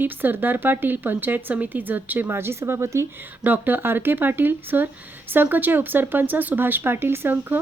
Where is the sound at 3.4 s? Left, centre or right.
Right.